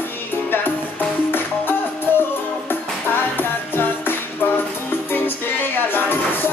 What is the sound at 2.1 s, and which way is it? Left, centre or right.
Music, left.